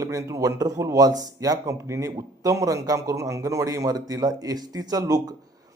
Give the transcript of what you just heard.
Wonderful walls या कंपनीने उत्तम रंगकाम करून अंगणवाडी इमारतीला एसटीचा लुक.